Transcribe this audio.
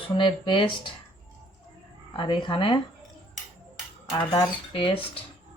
রসুনের পেস্ট, আর এখানে আদার পেস্ট।